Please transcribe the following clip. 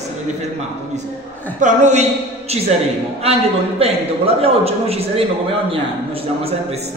Viene fermato, però noi ci saremo, anche con il vento, con la pioggia, noi ci saremo come ogni anno, ci siamo sempre stati.